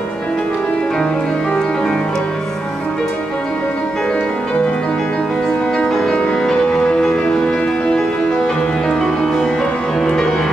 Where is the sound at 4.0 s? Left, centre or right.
Centre.